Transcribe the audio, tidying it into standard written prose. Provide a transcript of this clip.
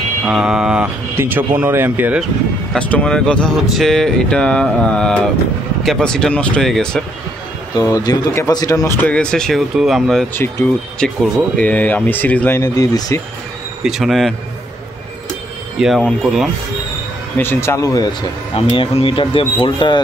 315 অ্যাম্পিয়ারের। কাস্টমারের কথা হচ্ছে এটা ক্যাপাসিটার নষ্ট হয়ে গেছে। তো যেহেতু ক্যাপাসিটার নষ্ট হয়ে গেছে সেহেতু আমরা হচ্ছে একটু চেক করব। আমি সিরিজ লাইনে দিয়ে দিছি, পিছনে ইয়া অন করলাম, মেশিন চালু হয়েছে। আমি এখন মিটার দিয়ে ভোল্টটা